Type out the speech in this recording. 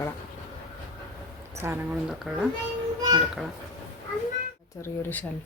സാധനങ്ങളും ഇതൊക്കെയുള്ള അടുക്കള. ചെറിയൊരു ഷെൽഫ്.